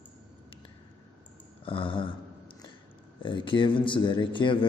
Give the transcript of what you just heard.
ئاها، کێڤن چ دەرێ؟ کێڤن.